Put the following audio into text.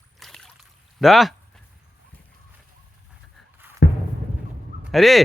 ഡാ ഹരേ.